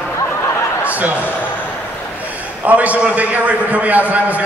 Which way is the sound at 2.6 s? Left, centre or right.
Right.